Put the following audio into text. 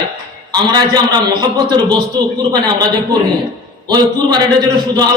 আমরা মহব্বতের বস্তু কুরবানি আমরা যে করবো, ওই কুরবানিটা যেন শুধু।